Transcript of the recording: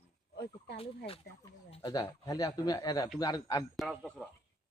ওই যে কালু ভাই ডাকলে। আচ্ছা, তাহলে তুমি আর।